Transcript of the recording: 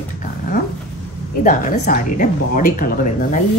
കാണാം. ഇതാണ് സാരിയുടെ ബോഡി കളർ വരുന്നത്. നല്ല